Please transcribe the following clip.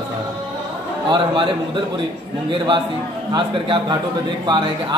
और हमारे मुगदलपुरी मुंगेरवासी खास करके आप घाटों पर देख पा रहे हैं कि।